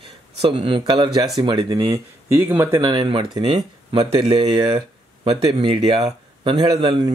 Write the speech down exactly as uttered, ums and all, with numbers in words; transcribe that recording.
So colour ಜಾಸ್ತಿ ಮಾಡಿದ್ದೀನಿ. ಈಗ ಮತ್ತೆ ನಾನೇನು ಮಾಡ್ತೀನಿ, ಮತ್ತೆ ಲೇಯರ್ ಮತ್ತೆ ಮೀಡಿಯಾ, ನಾನು ಹೇಳೋದ್ನಲ್ಲಿ.